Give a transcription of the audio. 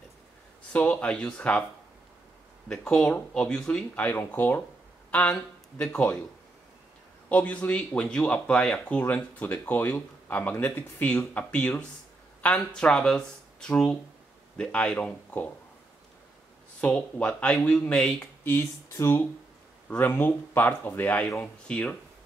So I just have the core, obviously, iron core, and the coil. Obviously, when you apply a current to the coil, a magnetic field appears and travels through the iron core. So what I will make is to remove part of the iron here.